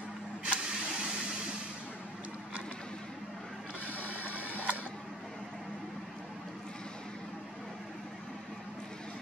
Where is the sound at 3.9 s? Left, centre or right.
Left.